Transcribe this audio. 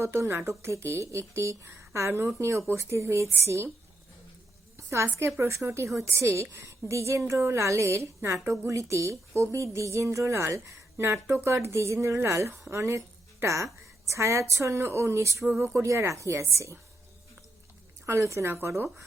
নাটক থেকে একটি নোট নিয়ে উপস্থিত হয়েছি। তো আজকের প্রশ্নটি হচ্ছে, দ্বিজেন্দ্রলালের নাটকগুলিতে কবি দ্বিজেন্দ্রলাল, নাট্যকার দ্বিজেন্দ্রলাল অনেকটা ছায়াচ্ছন্ন ও নিষ্প্রভ করিয়া রাখিয়াছে, আলোচনা করো।